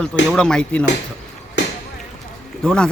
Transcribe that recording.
तो एवढं माहिती नव्हतं. 2000.